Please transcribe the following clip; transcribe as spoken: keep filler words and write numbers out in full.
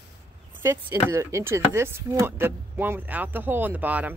Fits into the into this one, the one without the hole in the bottom.